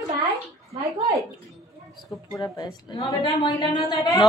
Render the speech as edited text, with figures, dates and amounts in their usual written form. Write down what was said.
भाइ, भाइ खोइ? उसको पूरा पैसा।